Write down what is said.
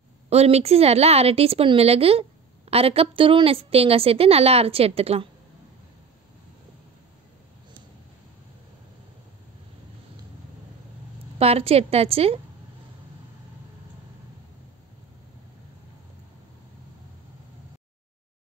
ஒரு மிக்சி ஜாரில் அரை டீஸ்பூன் மிளகு, அரை கப் துருவன தேங்காய் சேர்த்து நல்லா அரைச்சி எடுத்துக்கலாம். இப்போ அரைச்சி எடுத்தாச்சு.